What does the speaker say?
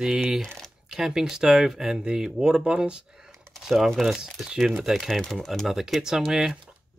The camping stove and the water bottles. So I'm going to assume that they came from another kit somewhere.